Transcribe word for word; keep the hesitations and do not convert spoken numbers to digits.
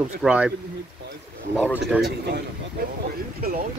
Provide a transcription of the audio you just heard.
Subscribe. You know what to do.